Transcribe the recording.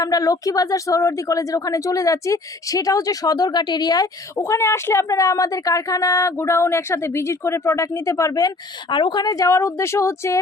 আমরা লক্ষ্মীবাজার সোহরাওয়ার্দী কলেজের ওখানে চলে যাচ্ছি, সেটা হচ্ছে সদরঘাট এরিয়ায়। ওখানে আসলে আপনারা আমাদের কারখানা, গোডাউন একসাথে ভিজিট করে প্রোডাক্ট নিতে পারবেন। আর ওখানে যাওয়ার উদ্দেশ্য হচ্ছে